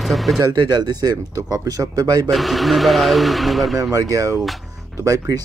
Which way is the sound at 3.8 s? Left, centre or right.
Right.